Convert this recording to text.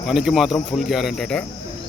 పనికి మాత్రం full guarantee అట.